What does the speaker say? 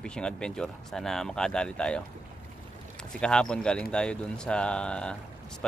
Fishing adventure. Sana makadali tayo. Kasi kahapon galing tayo dun sa spot.